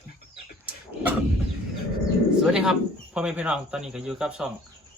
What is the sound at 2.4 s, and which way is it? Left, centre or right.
Speech, centre.